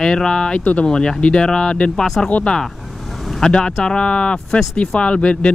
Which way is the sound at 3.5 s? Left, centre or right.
Centre.